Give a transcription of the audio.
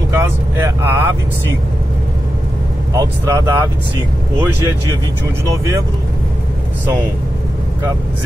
No caso é a A25, Autoestrada A25. Hoje é dia 21 de novembro, são